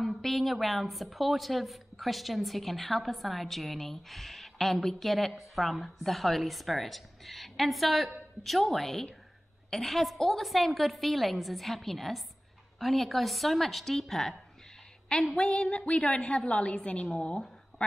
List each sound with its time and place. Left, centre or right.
0.0 s a woman's voice: centre
15.5 s a woman's voice: left